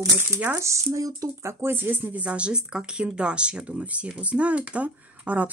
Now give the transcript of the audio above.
Макияж на YouTube такой известный визажист, как Хиндаш. Я думаю, все его знают, да? Араб.